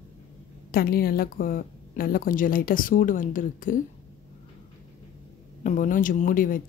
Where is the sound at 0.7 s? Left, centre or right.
Left.